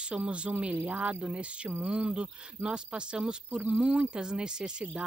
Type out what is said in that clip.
Somos humilhados neste mundo, nós passamos por muitas necessidades.